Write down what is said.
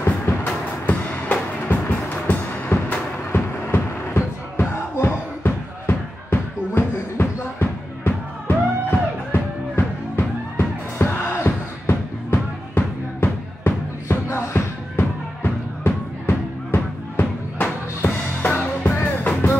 It's an hour when life.